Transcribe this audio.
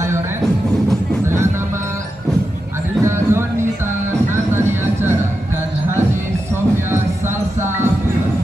Mayoret dengan nama Adina Donita Natania Jara dan Hani Sofia Salsa.